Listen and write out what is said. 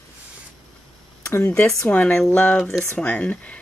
And this one, I love this one.